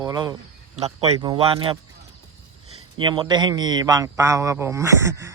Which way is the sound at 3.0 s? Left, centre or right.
Centre.